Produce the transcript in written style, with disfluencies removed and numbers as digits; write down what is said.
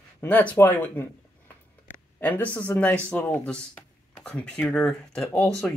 And that's why we can... And this is a nice little computer that also